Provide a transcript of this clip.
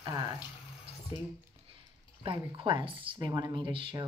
See, by request, they wanted me to show